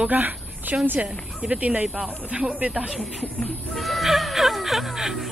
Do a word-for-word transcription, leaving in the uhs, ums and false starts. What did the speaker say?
我刚胸前也被叮了一包，我在会被大胸部吗？